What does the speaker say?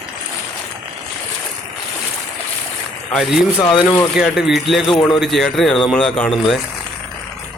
അരിയും സാധനവും ഒക്കെ ആയിട്ട് വീട്ടിലേക്ക് പോണ ഒരു ചേട്ടനെയാണ് നമ്മൾ കാണുന്നത്.